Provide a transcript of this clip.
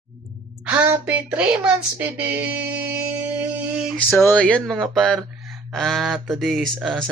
Happy 3 months, baby! So, yan mga par. Today is